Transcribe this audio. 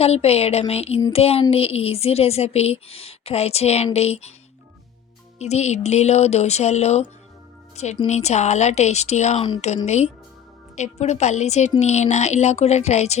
కలిపేయడమే. ఇంతే అండి, easy recipe. Try చేయండి. ఇది ఇడ్లీలో, దోశల్లో చట్నీ చాలా టేస్టీగా ఉంటుంది. ఎప్పుడు పల్లీ చట్నీ అయినా ఇలా కూడా ట్రై.